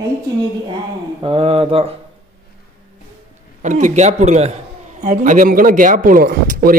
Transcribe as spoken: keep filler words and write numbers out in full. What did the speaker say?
ஆ அதான். அடுத்து கேப் விடுங்க. அது நமக்குன்னா கேப் விழும் ஒரு.